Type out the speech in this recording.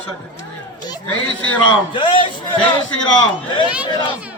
Jai Sriram, Jai Sriram.